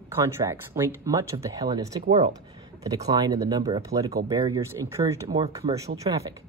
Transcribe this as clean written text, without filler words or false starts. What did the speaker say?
Contracts linked much of the Hellenistic world. The decline in the number of political barriers encouraged more commercial traffic.